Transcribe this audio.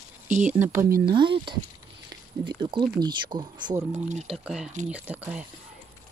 И напоминают клубничку. Форма у нее такая, у них такая.